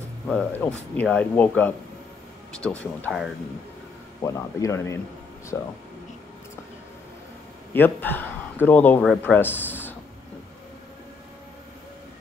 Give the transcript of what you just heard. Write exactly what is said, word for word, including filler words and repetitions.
Uh, I don't, you know, I woke up still feeling tired and whatnot, but you know what I mean? So, yep, good old overhead press.